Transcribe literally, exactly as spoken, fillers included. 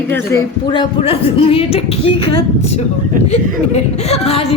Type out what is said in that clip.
ঠিক আছে, পুরা পুরা তুমি এটা কি খাচ্ছ? আর।